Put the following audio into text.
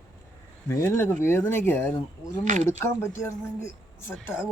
മേലിനൊക്കെ വേദനയൊക്കെ ആയിരുന്നു. ഒരൊന്നും എടുക്കാൻ പറ്റിയായിരുന്നെങ്കിൽ സെറ്റാകും.